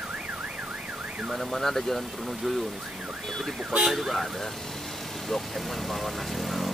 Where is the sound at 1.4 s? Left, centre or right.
Centre.